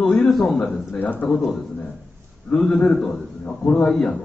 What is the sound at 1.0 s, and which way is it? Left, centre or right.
Speech, left.